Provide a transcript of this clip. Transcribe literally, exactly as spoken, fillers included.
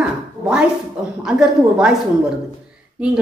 Voice அங்கேருந்து ஒரு voice ஒன்று வருது. நீங்கள்.